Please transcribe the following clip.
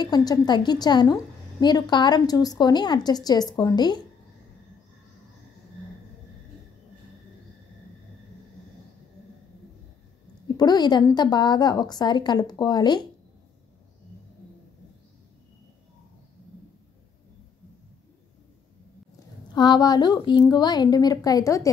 కొంచెం తగ్గించాను, మీరు కారం చూసుకొని అడ్జస్ట్ చేసుకోండి. ఇప్పుడు ఇదంతా బాగా ఒకసారి కలుపుకోవాలి. ఆవాలు, ఇంగువ, ఎండుమిరపకాయతో.